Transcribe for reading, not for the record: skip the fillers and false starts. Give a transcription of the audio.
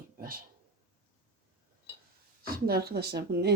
Biber. Şimdi arkadaşlar bunun en